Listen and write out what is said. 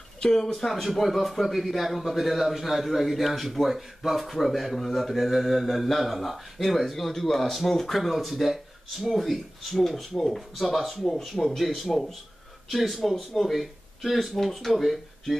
Yo, what's poppin'? It's your boy Buff Crub, baby, back on Buff La. You know how I do, I get down. It's your boy Buff Crub back on the la la la la la la. Anyways, we're gonna do Smooth Criminal today. Smoothie, smooth, smooth. It's all about smooth, smooth, J Smooths, G Smooth, Smoothie, G Smooth, Smoothie, G.